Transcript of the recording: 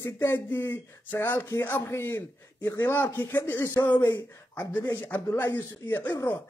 8-dii 9-kii Abriil inqilaabkii ka dhicisoobay Cabdullaahi Yuusuf iyo Ciro.